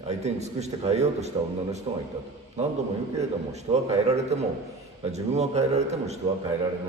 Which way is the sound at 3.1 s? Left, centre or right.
Centre.